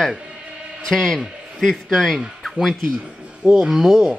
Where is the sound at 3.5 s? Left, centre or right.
Centre.